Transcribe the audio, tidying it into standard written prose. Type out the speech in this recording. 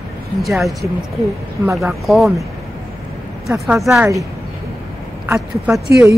Jaji Mkuu Martha Koome, tafadhali atupatie.